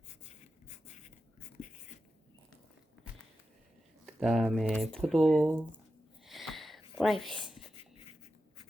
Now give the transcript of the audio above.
그 다음에 포도. Grapes.